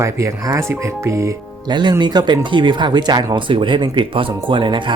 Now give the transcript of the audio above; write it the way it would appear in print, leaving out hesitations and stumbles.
วัยเพียง 51 ปี และเรื่องนี้ก็เป็นที่วิพากษ์วิจารณ์ของสื่อประเทศอังกฤษพอสมควรเลยนะครั